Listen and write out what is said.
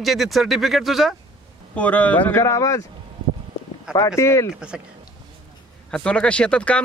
Certificate तुझं? पोरं. बंद कर आवाज. पाटील, हा, तुला काय शेतात काम?